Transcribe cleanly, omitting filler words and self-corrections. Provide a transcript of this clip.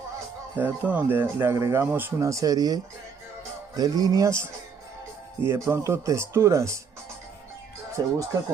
¿cierto? Donde le agregamos una serie de líneas y de pronto texturas. Se busca.